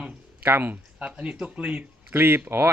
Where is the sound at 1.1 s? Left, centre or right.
Right.